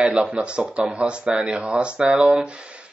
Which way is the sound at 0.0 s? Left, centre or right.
Centre.